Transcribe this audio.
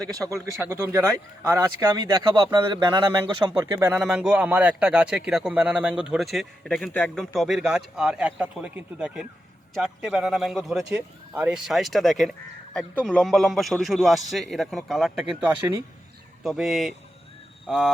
থেকে সকলকে স্বাগতম জানাই। আর আজকে আমি দেখাবো আপনাদের ব্যানানা ম্যাঙ্গো সম্পর্কে। ব্যানানা ম্যাঙ্গো আমার একটা গাছে কীরকম ব্যানানা ম্যাঙ্গো ধরেছে, এটা কিন্তু একদম টবের গাছ। আর একটা থলে কিন্তু দেখেন চারটে ব্যানানা ম্যাঙ্গো ধরেছে। আর এর সাইজটা দেখেন একদম লম্বা লম্বা সরু সরু আসছে, এরা কোনো কালারটা কিন্তু আসেনি। তবে।